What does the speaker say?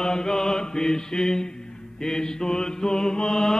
Αγάπησιν της τούτου.